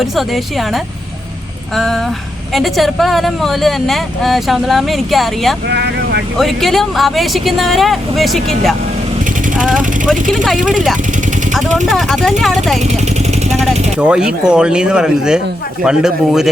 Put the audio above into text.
ഒരു സ്വദേശിയാണ്. എന്റെ ചെറുപ്പകാലം മുതൽ തന്നെ ശകുന്തളാമ്മ എനിക്കറിയാം. ഒരിക്കലും അപേക്ഷിക്കുന്നവരെ ഉപേക്ഷിക്കില്ല, ഒരിക്കലും കൈവിടില്ല. അതുകൊണ്ട് അത് തന്നെയാണ് ധൈര്യം ഞങ്ങളുടെയൊക്കെ. ഈ കോളനി എന്ന് പറയുന്നത് പണ്ട്.